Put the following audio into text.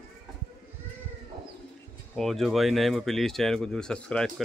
और जो भाई नए हैं प्लीज़ चैनल को जरूर सब्सक्राइब कर।